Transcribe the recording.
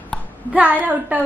ഇതാരാ ഔട്ടാ?